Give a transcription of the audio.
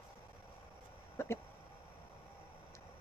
But yep.